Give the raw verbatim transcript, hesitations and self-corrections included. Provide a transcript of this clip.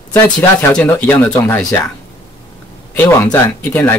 在其他条件都一样的状态下，A 网站一天来。